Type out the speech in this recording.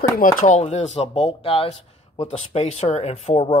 Pretty much all it is is a bolt, guys, with a spacer and 4 rubber.